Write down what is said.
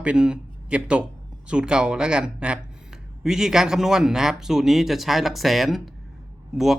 เป็นเก็บตกสูตรเก่าแล้วกันนะครับ วิธีการคำนวณนะครับ สูตรนี้จะใช้หลักแสน บวก